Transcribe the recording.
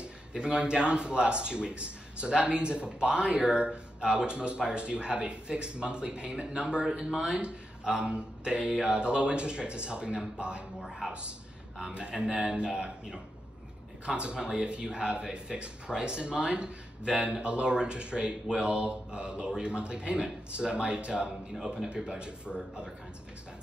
They've been going down for the last 2 weeks. So that means if a buyer, which most buyers do, have a fixed monthly payment number in mind, the low interest rates is helping them buy more house. And then, consequently, if you have a fixed price in mind, then a lower interest rate will lower your monthly payment. So that might open up your budget for other kinds of expenses.